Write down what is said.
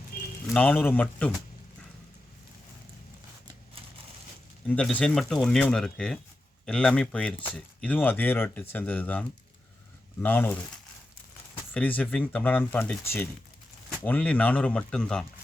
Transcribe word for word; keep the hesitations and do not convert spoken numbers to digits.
நானூறு மட்டும். இந்த டிசைன் மட்டும் ஒன்றே ஒன்று இருக்குது, எல்லாமே போயிடுச்சு. இதுவும் அதே ரேட்டு சேர்ந்தது தான், நானூறு. Free shipping Tamil Nadu, Pondicherry. Only நானூறு மட்டும்தான்.